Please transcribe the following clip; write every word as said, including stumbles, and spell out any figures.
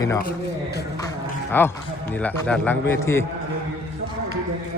พี่น้อง เอานี่ละด้านหลังเวที